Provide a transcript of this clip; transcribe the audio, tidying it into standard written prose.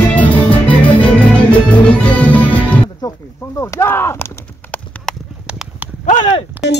Choque, son dos, ¡ya! ¡Dale!